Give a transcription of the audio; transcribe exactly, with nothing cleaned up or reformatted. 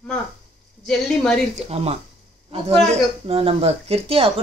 அம்மா ஜெல்லி மாதிரி இருக்கு. ஆமாம், அது வந்து நம்ம கிருத்தியாவுக்கு.